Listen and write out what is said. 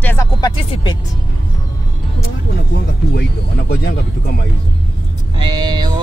Za kuparticipate. Kuna watu wanakuanga tu waido, wanagojanga vitu kama hizo. Eh.